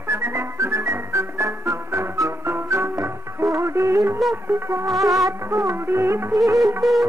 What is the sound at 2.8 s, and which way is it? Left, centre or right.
Music, right.